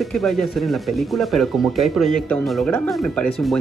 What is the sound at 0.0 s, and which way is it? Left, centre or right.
Speech, centre.